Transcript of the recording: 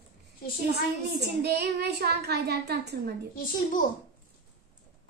Yeşil Yeşilin hangisi? içindeyim ve şu an kaydıraktan tırmanıyorum. Yeşil bu.